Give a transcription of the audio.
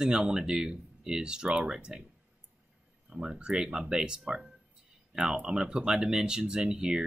Thing I want to do is draw a rectangle. I'm going to create my base part. Now I'm going to put my dimensions in here.